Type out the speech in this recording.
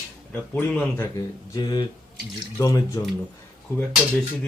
একটা পরিমাণ থাকে যে দমের জন্য, খুব একটা বেশি।